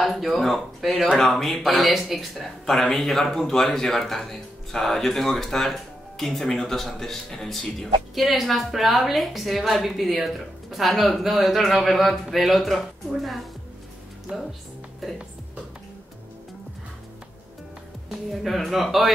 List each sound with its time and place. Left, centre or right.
0.0 s speech: centre
2.6 s speech: centre
14.3 s speech: centre
18.1 s speech: centre